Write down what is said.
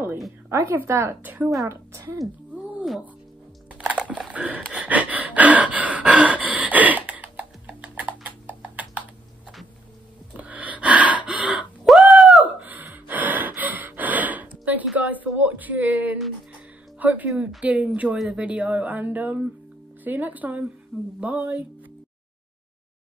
I give that a 2 out of 10. Oh. Woo! Thank you guys for watching. Hope you did enjoy the video, and see you next time. Bye.